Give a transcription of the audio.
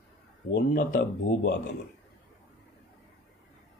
ఉన్నత భూభాగములు.